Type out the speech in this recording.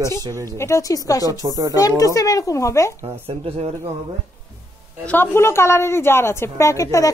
এটা হচ্ছে square, same to same এরকম হবে। হ্যাঁ, same to same এরকম হবে। সবগুলো কালারেরই জার আছে। প্যাকেটটা।